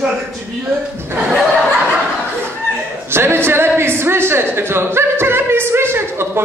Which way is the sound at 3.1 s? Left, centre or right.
Right.